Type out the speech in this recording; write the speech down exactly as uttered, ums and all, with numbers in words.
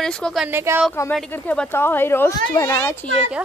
इसको करने का है वो कमेंट करके बताओ भाई, रोस्ट बनाना चाहिए क्या?